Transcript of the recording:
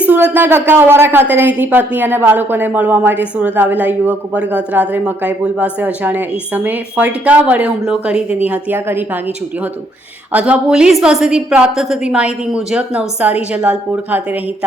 સુરતના ટકાવારા ખાતે રહેતી પત્ની અને બાળકોને મળવા માટે સુરત આવેલા યુવક ઉપર ગત રાત્રે મકાઈ પુલ પાસે અજાણ્યા ઈસમે ફટકા વડે હુમલો કરી તેની હત્યા કરી ભાગી છૂટ્યો હતો. અથવા પોલીસ પાસેથી પ્રાપ્ત થતી માહિતી મુજબ, નવસારી જલાલપુર ખાતે રહેતા.